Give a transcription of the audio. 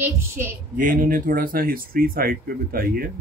ये इन्होंने थोड़ा सा हिस्ट्री साइड पे बताई है।